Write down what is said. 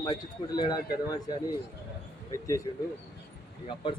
పట్టించుకుంటలేడా పెద్ద మనిషి అని పెట్టేసిండు. ఇక అప్పటి.